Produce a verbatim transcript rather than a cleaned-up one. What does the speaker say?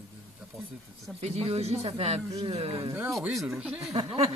La pensée de cette Fait du logis, ça fait un peu. euh, Oui, le logis, non.